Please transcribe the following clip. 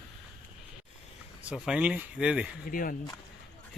So finally ఇదేది. Video.